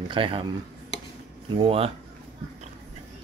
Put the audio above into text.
ໄຂ່ຫຳງົວ.